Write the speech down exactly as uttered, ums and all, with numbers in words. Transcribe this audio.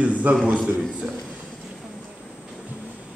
Загострюються.